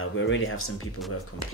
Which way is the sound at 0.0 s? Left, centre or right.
Left.